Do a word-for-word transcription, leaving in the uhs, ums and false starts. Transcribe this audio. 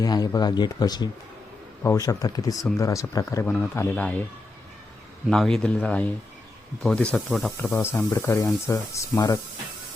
हे आहे बघा गेटपाशी, पाहू शकता किती सुंदर अशा प्रकारे बनवण्यात आलेलं आहे. नावही दिलेलं आहे, बोधिसत्व डॉक्टर बाबासाहेब आंबेडकर यांचं स्मारक.